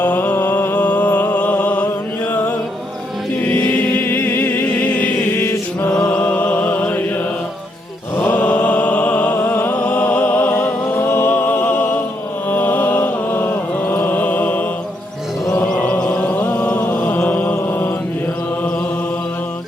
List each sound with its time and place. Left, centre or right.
0.0 s music: left
3.5 s music: left
5.3 s mantra: left
6.1 s a sound: centre
8.1 s mantra: left
15.8 s music: centre
16.9 s mantra: left